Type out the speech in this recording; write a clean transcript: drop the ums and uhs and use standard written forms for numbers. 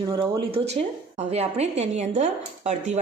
ઝીણો રવો લીધો છે. હવે આપણે તેની અંદર અડધી